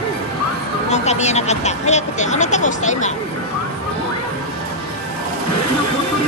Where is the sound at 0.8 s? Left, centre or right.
Left.